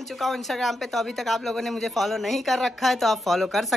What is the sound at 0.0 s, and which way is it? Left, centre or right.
A man's voice, centre.